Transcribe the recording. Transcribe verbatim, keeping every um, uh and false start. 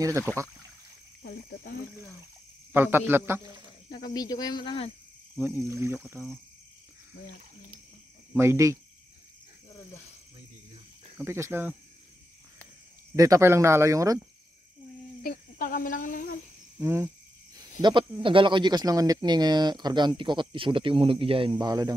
Nila tukak. Paltat ang. Paltat lata. Naka-video kayo matangan. Wan ibibidyo ko tao. My day. Ampi kas lang. Data pa lang naala yung rod. Ta kami lang nang. Hmm. Dapat nagala ko di kas lang net nga nga kargaan ti ko kat isudat ti umunog ijayin bahala.